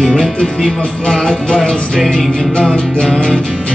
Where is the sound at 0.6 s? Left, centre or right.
Centre.